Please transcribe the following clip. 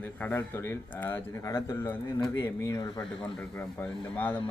கடல் தொழில், இந்த கடல் தொழிலில் வந்து நிறைய மீன்கள் பட்டு கொண்டிருக்கிறோம். இப்போ இந்த மாதம்.